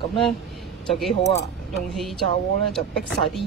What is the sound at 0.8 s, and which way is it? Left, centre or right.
Speech, centre.